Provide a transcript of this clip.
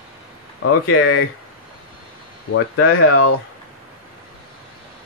Okay. What the hell?